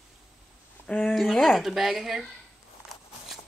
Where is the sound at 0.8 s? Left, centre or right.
Centre.